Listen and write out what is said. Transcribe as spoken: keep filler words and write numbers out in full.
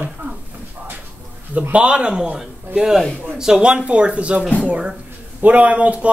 The bottom one. Good. So one fourth is over four. What do I multiply?